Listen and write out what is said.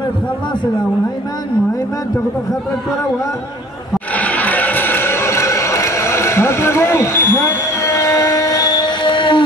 يتخلص إلى مهيمن، مهيمن تاخذ خطر الكرة و خطر جول.